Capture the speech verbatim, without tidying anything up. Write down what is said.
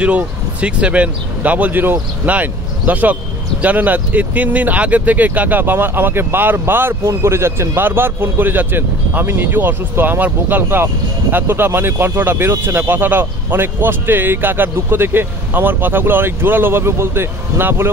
Zero six seven double zero nine. দর্শক জানেন না, এই তিন দিন আগে থেকে কাকা আমাকে বারবার ফোন করে যাচ্ছেন, বারবার ফোন করে যাচ্ছেন। আমি নিজেও অসুস্থ, আমার ভোকালটা এতটা মানে কণ্ঠটা বেরোচ্ছে না, কথাটা অনেক কষ্টে এই কাকার দুঃখ দেখে আমার কথাগুলো অনেক জোরালোভাবে বলতে না বলে।